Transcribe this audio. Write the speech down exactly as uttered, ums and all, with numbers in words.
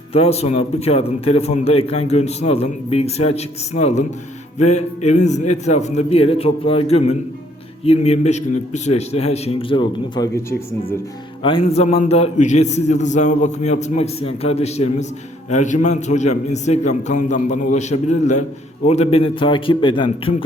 Daha sonra bu kağıdın telefonda ekran görüntüsünü alın, bilgisayar çıktısını alın ve evinizin etrafında bir yere toprağa gömün. yirmi yirmi beş günlük bir süreçte her şeyin güzel olduğunu fark edeceksinizdir. Aynı zamanda ücretsiz yıldızname bakımı yaptırmak isteyen kardeşlerimiz Ercüment Hocam Instagram kanalından bana ulaşabilirler. Orada beni takip eden tüm